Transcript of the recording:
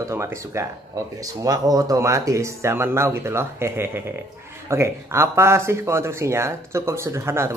Otomatis juga. Oke, semua otomatis, zaman now gitu loh. Hehehe. Oke, apa sih konstruksinya? Cukup sederhana.